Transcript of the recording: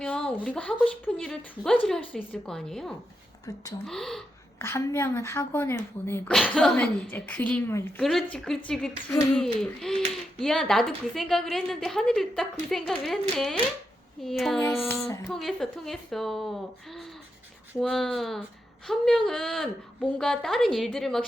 우리가 하고 싶은 일을 두 가지를 할 수 있을 거 아니에요? 그렇죠. 그러니까 한 명은 학원을 보내고 저는 이제 그림을 그렇지, 그렇지, 그렇지. 이야, 나도 그 생각을 했는데 하늘이 딱 그 생각을 했네. 이야, 통했어요. 통했어, 통했어. 와, 한 명은 뭔가 다른 일들을 막